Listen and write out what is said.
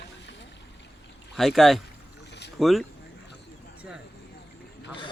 हाय काय फुल.